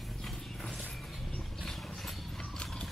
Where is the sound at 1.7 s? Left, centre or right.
Centre.